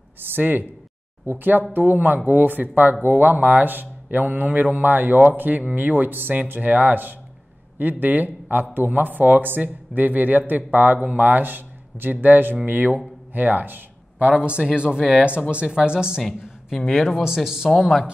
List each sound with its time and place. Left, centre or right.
0.4 s speech: right
2.0 s speech: right
2.2 s a man's voice: right
14.1 s speech: right
16.2 s speech: centre
17.2 s speech: centre